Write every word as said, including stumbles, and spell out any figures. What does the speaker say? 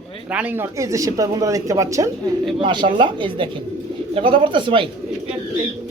Running নর। এই যে শেপটা বন্ধুরা দেখতে পাচ্ছেন, মাশাআল্লাহ। এই যে দেখেন, এটা কত পড়তেছে ভাই? এই।